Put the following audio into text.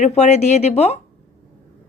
উপরে দিয়ে দিব।